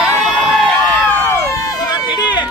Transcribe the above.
ಇವತ್ತಿಡೀ.